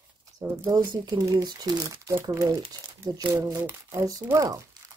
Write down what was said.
So those you can use to decorate the journal as well.